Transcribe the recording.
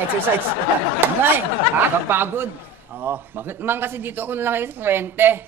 Exercise. Ay, nakakapagod. Oo. Bakit naman kasi dito ako nalagay sa kuryente?